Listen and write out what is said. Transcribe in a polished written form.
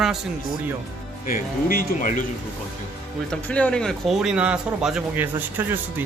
할 수 있는 놀이요. 네, 놀이 좀 알려주면 좋을 것 같아요. 뭐 일단 flaring을 거울이나 서로 마주보게 해서 시켜줄 수도.